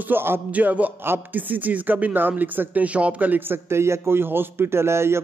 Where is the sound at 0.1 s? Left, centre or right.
Right.